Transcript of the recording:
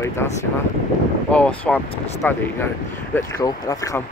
He does, you know. Oh, that's why I'm studying, you know, electrical. I'd have to come.